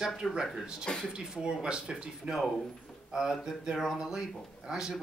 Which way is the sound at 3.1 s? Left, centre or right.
Centre.